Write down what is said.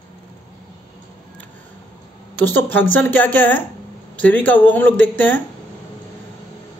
दोस्तों फंक्शन क्या क्या है सेबी का वो हम लोग देखते हैं।